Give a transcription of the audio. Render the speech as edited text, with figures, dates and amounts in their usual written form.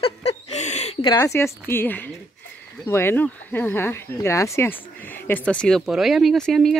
Gracias, tía. Bueno, ajá, gracias. Esto ha sido por hoy, amigos y amigas.